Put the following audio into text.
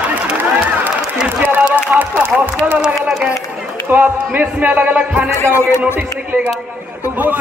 इसके अलावा आपका हॉस्टल अलग अलग है, तो आप मेस में अलग अलग खाने जाओगे, नोटिस निकलेगा, तो वो।